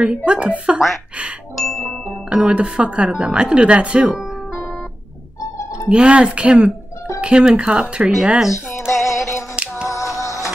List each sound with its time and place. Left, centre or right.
0.0 s speech: centre
2.2 s speech: centre
5.9 s speech: centre
8.7 s music: centre
9.1 s a sound: left
9.8 s music: left